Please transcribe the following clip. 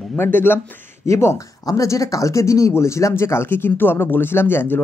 Movement দেখলাম। এবং আমরা যেটা কালকে দিনেই বলেছিলাম যে কালকে কিন্তু আমরা বলেছিলাম যে অ্যাঞ্জেল।